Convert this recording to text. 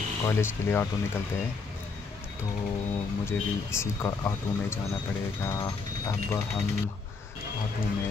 College के लिए auto निकलते हैं, तो मुझे भी इसी का ऑटो में जाना पड़ेगा। अब हम ऑटो में।